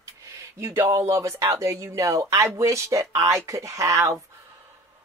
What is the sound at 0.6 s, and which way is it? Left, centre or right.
A woman's voice, right.